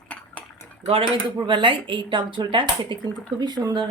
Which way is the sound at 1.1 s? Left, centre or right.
Right.